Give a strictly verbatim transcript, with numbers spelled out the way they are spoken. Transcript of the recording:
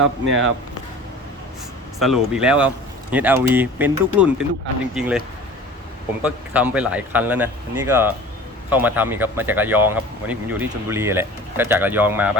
ครับเนี่ยครับ สรุปอีกแล้วครับ เอช อาร์ วี เป็นทุกรุ่นเป็นทุกคันจริง ๆ เลย ผมก็ทำไปหลายคันแล้วนะ อันนี้ก็เข้ามาทำอีกครับ มาจากระยองครับ วันนี้ผมอยู่ที่ชลบุรีแหละ ก็จากระยองมา